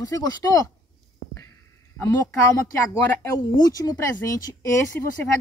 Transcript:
Você gostou? Amor, calma que agora é o último presente. Esse você vai